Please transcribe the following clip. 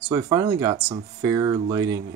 So I finally got some fair lighting.